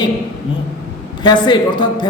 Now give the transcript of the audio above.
Facet অর্থাৎ।